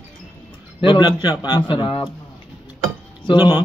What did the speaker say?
Pero, Vlog siya pa. Masarap. So, Gusto mo?